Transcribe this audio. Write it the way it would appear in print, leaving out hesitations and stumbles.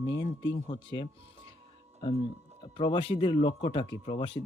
Main thing হচ্ছে প্রবাসীদের লক্ষ্যটা কি? প্রবাসী।